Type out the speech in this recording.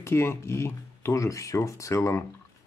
И тоже все в целом.